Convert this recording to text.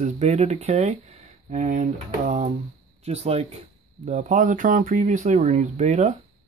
This is beta decay, and just like the positron previously, we're going to use beta.